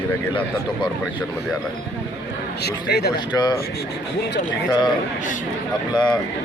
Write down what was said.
गेला, आता तो कॉर्पोरेशनमध्ये आला. दुसरी गोष्ट, तिथं आपला.